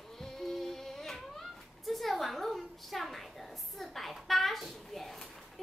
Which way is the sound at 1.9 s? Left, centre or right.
Centre.